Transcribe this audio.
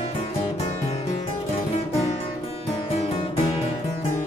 (no speech)